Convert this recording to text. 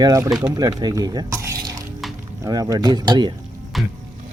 ભેળ આપણી કમ્પ્લીટ થઈ ગઈ છે. હવે આપણે ડીશ ભરીએ.